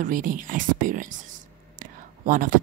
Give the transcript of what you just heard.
Reading experiences. One of the